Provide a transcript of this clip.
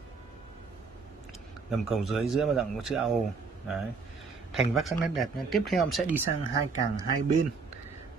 Gầm cầu dưới giữa và dạng có chữ AO. Đấy. Thành vách sắc nét đẹp nha. Tiếp theo em sẽ đi sang hai càng hai bên.